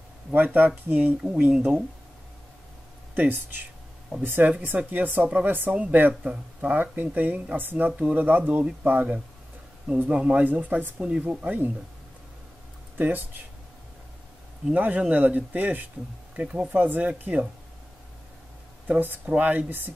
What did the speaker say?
Vai estar aqui em Window, Text. Observe que isso aqui é só para a versão beta, tá? Quem tem assinatura da Adobe paga. Nos normais não está disponível ainda. Text. Na janela de texto, o que é que eu vou fazer aqui, ó? Transcribe.